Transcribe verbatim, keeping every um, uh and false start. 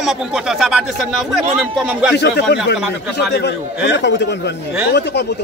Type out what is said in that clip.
Comment pour me content, ça va descendre dans vrai, moi-même comment je vais vendre ensemble avec le malheureux. Combien vous te vendre? Comment te?